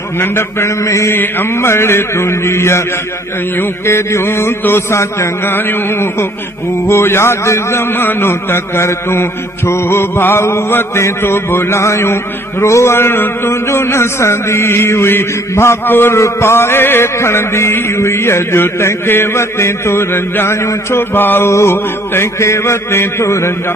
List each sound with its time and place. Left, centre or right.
0.2 s a man's voice: left
1.1 s a man's voice: left
21.5 s a man's voice: left